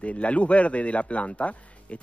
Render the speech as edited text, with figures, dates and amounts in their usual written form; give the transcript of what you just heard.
la luz verde de la planta.